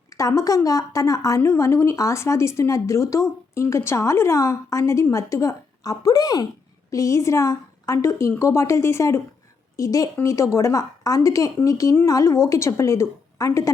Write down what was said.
తమకంగా తన అణువణువుని ఆస్వాదిస్తున్న ధ్రువ్తో ఇంక చాలురా అన్నది మత్తుగా. అప్పుడే ప్లీజ్ రా అంటూ ఇంకో బాటిల్ తీశాడు. ఇదే నీతో గొడవ, అందుకే నీకు ఇన్నాళ్ళు ఓకే చెప్పలేదు అంటూ తన.